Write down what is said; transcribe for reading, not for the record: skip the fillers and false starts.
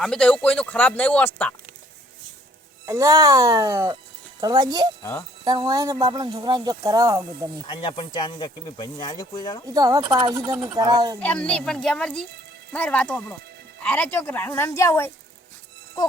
અમે તો એવું કોઈનું ખરાબ નહીં વાંચતા. એટલે કડવાજી. હા. તને હું એને બાપડા છોકરાને જો કરાવો હગું તમે. અહીંયા પણ ચાની રકીબી ભરીને આલે કોઈ દાડો. એ તો હવે પાછી તમે કરાવો. એમ નહીં, પણ ગેમરજી, મારી વાત સાંભળો. અરે ચોક રાવણામ જ્યાં હોય.